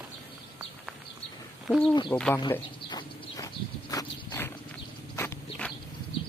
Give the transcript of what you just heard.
Gobang deh.